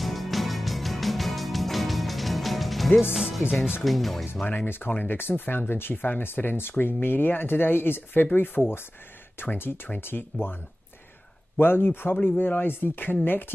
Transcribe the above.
This is nScreen Noise. My name is Colin Dixon, founder and chief analyst at nScreenMedia, and today is February 4th, 2021. Well, you probably realize the connected